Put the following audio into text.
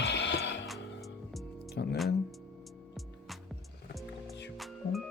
저는.